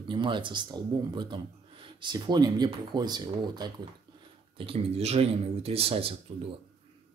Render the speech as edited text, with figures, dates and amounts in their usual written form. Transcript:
Поднимается столбом в этом сифоне. Мне приходится его вот так вот, такими движениями вытрясать оттуда.